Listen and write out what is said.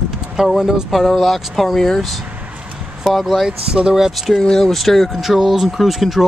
Power windows, power door locks, power mirrors, fog lights, leather wrapped steering wheel with stereo controls and cruise control.